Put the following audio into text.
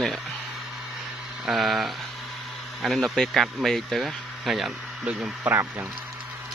នេះអានេះនៅពេលកាត់មេឃទៅឃើញអត់ដូចខ្ញុំប្រាប់អញ្ចឹង។